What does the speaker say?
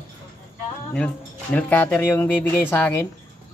Nail cutter yung bibigay sa akin.